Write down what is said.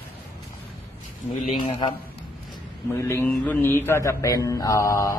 มือลิงนะครับ มือลิงรุ่นนี้ก็จะเป็น